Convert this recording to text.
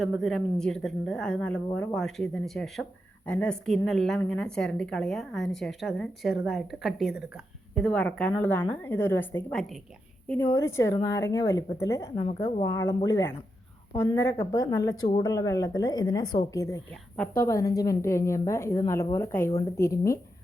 150 gram ഇഞ്ചി എടുത്തിട്ടുണ്ട്. അത് നല്ലപോലെ വാഷ് ചെയ്തതിന് ശേഷം അതിന്റെ സ്കിന്നെല്ലാം ഇങ്ങനെ ചിരണ്ടി കളയുക. അതിന് ശേഷം അതിനെ ചെറുതായിട്ട് കട്ട് ചെയ്തെടുക്കുക. ഇത് വറക്കാനുള്ളതാണ്. ഇതൊരു വശത്തേക്ക് മാറ്റി വയ്ക്കുക. ഇനി ഒരു ചെറുനാരങ്ങ വലിപ്പത്തിൽ നമുക്ക് വാളംപുളി വേണം. 1.5 കപ്പ് നല്ല ചൂടുള്ള വെള്ളത്തിൽ ഇതിനെ സോക്ക് ചെയ്ത് വെക്കുക. 10-15 മിനിറ്റ് കഴിഞ്ഞ് കഴിയുമ്പോൾ ഇത് നല്ലപോലെ കൈകൊണ്ട് തിരുമ്മി.